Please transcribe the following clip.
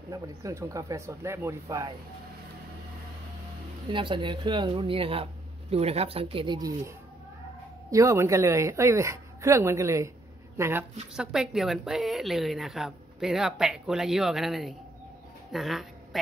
นักผลิตเครื่องชงกาแฟสดและ modify ที่นำเสนอเครื่องรุ่นนี้นะครับ ดูนะครับสังเกตได้ดี ยี่ห้อเหมือนกันเลย เอ้ย เครื่องเหมือนกันเลยนะครับสเปคเดียวกันเป๊ะเลยนะครับเพียงแต่ว่าแปะคนละยี่ห้อกันนั่นเอง นะฮะแปะ